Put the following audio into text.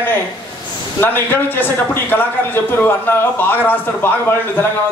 నన్ను ఇంటర్వ్యూ చేసేటప్పుడు ఈ కళాకారులు చెప్పారు, అన్న బాగా రాస్తాడు, బాగా పాడిండు తెలంగాణ.